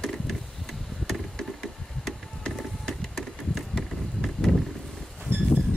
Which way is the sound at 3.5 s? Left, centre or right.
Centre.